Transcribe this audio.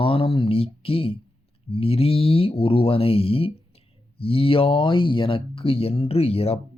மானம் நீக்கி நிரீஇ ஒருவனை ஈயாய் எனக்கு என்று.